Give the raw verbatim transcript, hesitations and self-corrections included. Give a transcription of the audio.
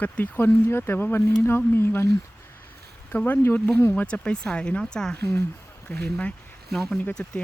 กติคนเยอะแต่ว่าวันนี้เนาะมีวัน กับวันหยุดบ่ฮู้ว่าจะไปไสเนาะจ้ะอืมก็เห็นไหมน้องคนนี้ก็จะเตรียม